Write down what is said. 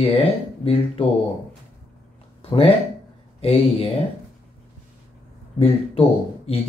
밀도 분의 A의 밀도.